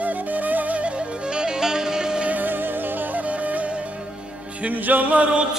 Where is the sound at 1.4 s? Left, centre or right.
Centre.